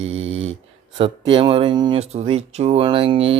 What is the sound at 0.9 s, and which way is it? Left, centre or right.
Speech, right.